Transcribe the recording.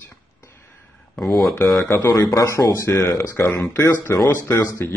Вот, который прошел все, скажем, тесты, Ростесты,